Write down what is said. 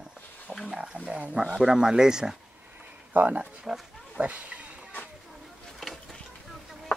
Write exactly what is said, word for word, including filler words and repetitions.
Ma, pura maleza. Pues.